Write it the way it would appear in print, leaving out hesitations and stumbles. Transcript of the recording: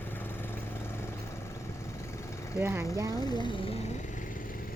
เรือหางยาวเรือหางยาว